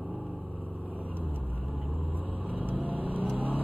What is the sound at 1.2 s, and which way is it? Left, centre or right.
Vehicle, right.